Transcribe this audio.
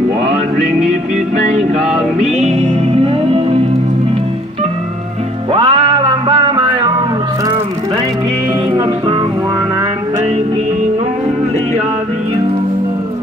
Wondering if you think of me while I'm by my lonesome, thinking of someone, I'm thinking only of you.